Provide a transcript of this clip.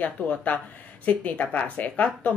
Ja sitten niitä pääsee katsomaan.